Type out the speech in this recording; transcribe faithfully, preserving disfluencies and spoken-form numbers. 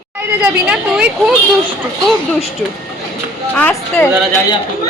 বাইরে যাবি না তুই, খুব দুষ্টু, খুব দুষ্টু। আসতে।